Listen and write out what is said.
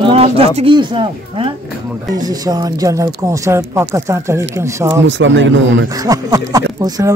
دستگیر صاحب، ہیں؟ ذیشان، جنرل کونسلر، پاکستان تحریک انصاف۔ مسلم لیگ نون۔ مسلم۔